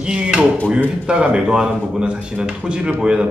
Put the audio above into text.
장기로 보유했다가 매도하는 부분은 사실은 토지를 보유하다.